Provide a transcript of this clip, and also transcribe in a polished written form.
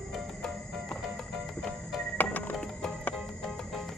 (no speech)